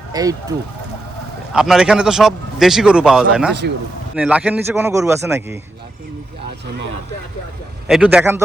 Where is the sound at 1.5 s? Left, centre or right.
Centre.